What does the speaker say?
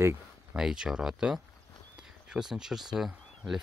Aici o roată și o să încerc să le